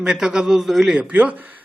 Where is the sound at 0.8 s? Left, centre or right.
Right.